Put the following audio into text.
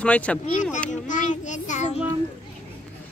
Maitseb? Niimoodi maitseb.